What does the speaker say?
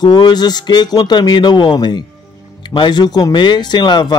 Coisas que contaminam o homem. Mas o comer sem lavar.